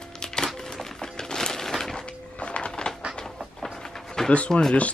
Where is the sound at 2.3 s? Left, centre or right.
Left.